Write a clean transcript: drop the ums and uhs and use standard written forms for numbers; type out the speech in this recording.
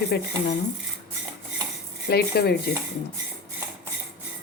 పెట్టుకున్నాను. లైట్గా వేడి చేసుకుందాం.